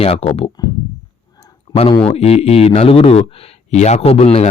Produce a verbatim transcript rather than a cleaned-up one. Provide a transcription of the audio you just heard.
యాకోబు. మనము ఈ ఈ నలుగురు యాకోబుల్ని.